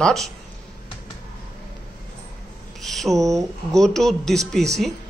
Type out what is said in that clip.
Not. So go to this PC.